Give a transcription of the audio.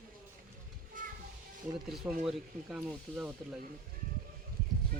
उद्या तरी सोमवारी काम होतं, जावं तर लागेल.